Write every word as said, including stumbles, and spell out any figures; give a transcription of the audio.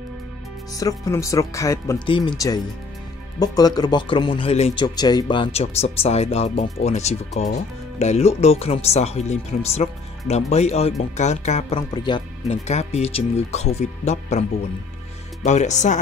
ស្រុកភ្នំស្រុកខេត្តបន្ទាយមានជ័យ។ បុគ្គលិករបស់ក្រុមហ៊ុនហ៊ុយលេងជោគជ័យបានចុះផ្សព្វផ្សាយដល់បងប្អូនអាជីវករដែលលក់ដូរក្នុងផ្សារហ៊ុយលេងភ្នំស្រុក ដើម្បីឲ្យបង្កើនការប្រុងប្រយ័ត្ននិងការពារជំងឺ កូវីដដប់ប្រាំបួន ដោយរក្សា